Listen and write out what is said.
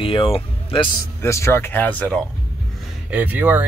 This truck has it all. If you are